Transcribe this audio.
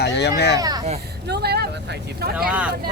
อย่ายอมแพ้ รู้ไหมว่าน้องแกคน